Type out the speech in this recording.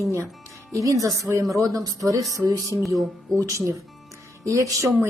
І він за своїм родом створив свою сім'ю, учнів. І якщо ми